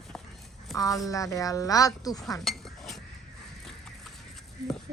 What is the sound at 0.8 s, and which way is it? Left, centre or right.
Speech, centre.